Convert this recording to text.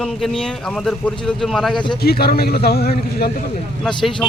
জনকে নিয়ে আমাদের পরিচিত একজন মারা গেছে। কি কারণে এগুলো দাহ হয়নি কিছু জানতে পারলেন? না, সেই।